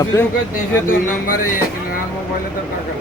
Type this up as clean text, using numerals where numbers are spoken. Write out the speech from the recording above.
দিছে তো নাম্বারে, মোবাইলে তো টাকা।